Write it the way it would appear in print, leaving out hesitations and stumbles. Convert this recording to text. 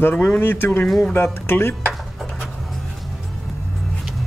That we'll need to remove that clip.